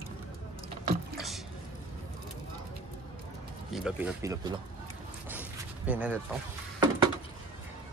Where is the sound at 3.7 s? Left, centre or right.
Centre.